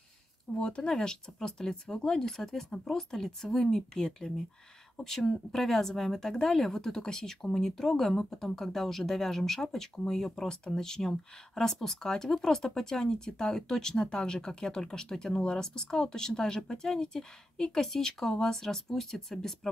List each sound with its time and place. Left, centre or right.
0.6 s speech: centre